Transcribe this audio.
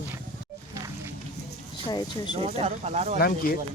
650 এটা। নাম কি?